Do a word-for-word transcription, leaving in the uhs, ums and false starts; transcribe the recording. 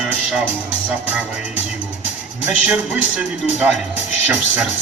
Шаблу за праве діло. Не щербися від ударів, щоб серце.